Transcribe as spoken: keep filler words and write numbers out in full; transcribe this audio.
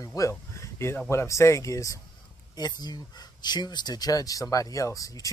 Will. What I'm saying is, if you choose to judge somebody else, you choose.